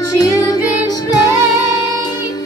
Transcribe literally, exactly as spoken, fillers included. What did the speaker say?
Children play.